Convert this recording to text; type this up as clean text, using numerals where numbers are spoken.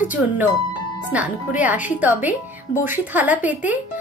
জন্য। স্নান করে আসি তবে, বসি থালা পেতে।